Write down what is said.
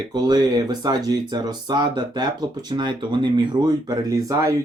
Коли висаджується розсада, тепло починає, то вони мігрують, перелізають.